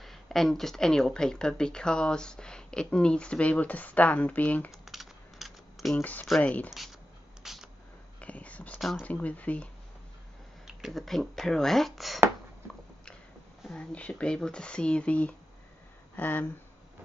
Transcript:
And just any old paper, because it needs to be able to stand being sprayed. Okay, so I'm starting with the pink pirouette, and you should be able to see the